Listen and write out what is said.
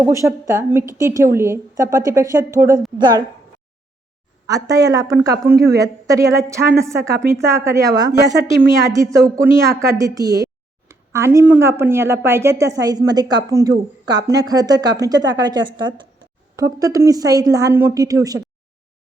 बघू शकता मी किती ठेवली आहे, चपातीपेक्षा थोडं जाड. आता याला आपण कापून घेऊयात. तर याला छान असा कापणीचा आकार यावा यासाठी मी आधी चौकोनी आकार देतेय आणि मग आपण याला पाहिजे त्या साईजमध्ये कापून घेऊ. कापण्या खरं तर कापणीच्याच आकाराच्या असतात, फक्त तुम्ही साईज लहान मोठी ठेवू शकता.